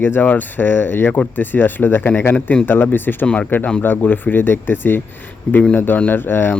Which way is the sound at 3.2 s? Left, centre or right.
Left.